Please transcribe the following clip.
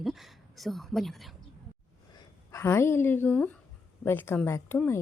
So ಬನ್ನಿ ಹಾಗಾದರೆ. Hi ಎಲ್ರಿಗೂ, welcome back to my.